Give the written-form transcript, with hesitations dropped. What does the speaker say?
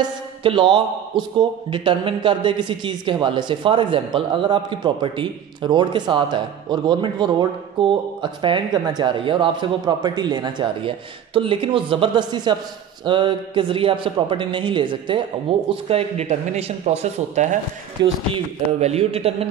कि लॉ उसको डिटरमिन कर दे किसी चीज़ के हवाले से। फॉर एग्जांपल, अगर आपकी प्रॉपर्टी रोड के साथ है और गवर्नमेंट वो रोड को एक्सपेंड करना चाह रही है और आपसे वो प्रॉपर्टी लेना चाह रही है, तो लेकिन वो ज़बरदस्ती से आप के ज़रिए आपसे प्रॉपर्टी नहीं ले सकते। वो उसका एक डिटर्मिनेशन प्रोसेस होता है कि उसकी वैल्यू डिटरमिन।